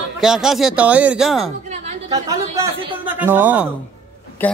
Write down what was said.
Que acá sí te va a ir ya. Cantale un pedacito de una canción. No.